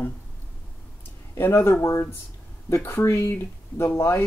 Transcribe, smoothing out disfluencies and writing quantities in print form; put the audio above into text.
In other words, the creed, the life.